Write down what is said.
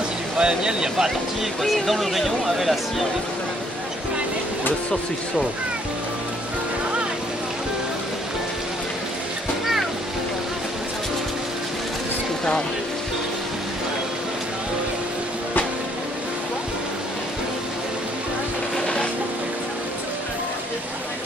C'est du vrai miel, il n'y a pas à tortiller, quoi. C'est dans le rayon avec la cire et tout. Le saucisson. Szpital.